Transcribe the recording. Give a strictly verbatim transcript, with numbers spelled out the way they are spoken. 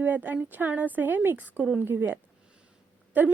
घेऊयात आणि छान असं हे मिक्स करून घेऊयात. तर.